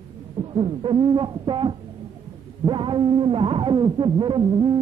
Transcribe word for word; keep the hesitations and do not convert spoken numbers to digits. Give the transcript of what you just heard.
النقطة بعين العقل صفر صغير.